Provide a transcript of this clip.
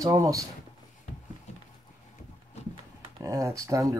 It's almost, yeah, it's time to